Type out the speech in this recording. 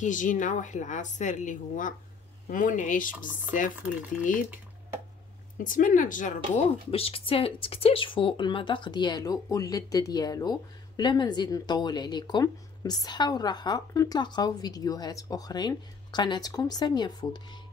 كيجينا واحد العصير اللي هو منعش بزاف ولذيذ. نتمنى تجربوه باش تكتشفوا المذاق ديالو واللذه ديالو. بلا ما نزيد نطول عليكم، بالصحة والراحة، ونتلاقاو في فيديوهات اخرين. قناتكم سامية فود.